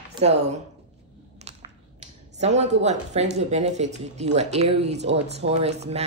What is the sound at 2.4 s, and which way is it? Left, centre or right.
Speech, right.